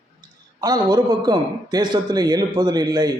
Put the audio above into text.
ஆனால் ஒரு பக்கம் தேசத்தில் எழுப்புதல் இல்லை.